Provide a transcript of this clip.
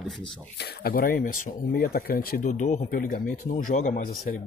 Definição. Agora, Emerson, o meio atacante Dodô rompeu o ligamento, não joga mais a Série B.